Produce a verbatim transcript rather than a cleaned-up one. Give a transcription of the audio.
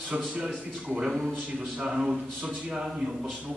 Socialistickou revolucí dosáhnout sociálního osvobození.